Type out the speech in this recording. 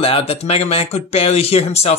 Loud that Mega Man could barely hear himself.